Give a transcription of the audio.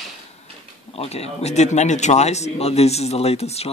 Okay, we did many tries, but this is the latest try.